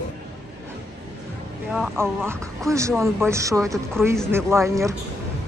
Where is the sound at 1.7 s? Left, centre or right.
Centre.